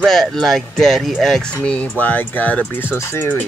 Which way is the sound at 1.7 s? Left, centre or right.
Centre.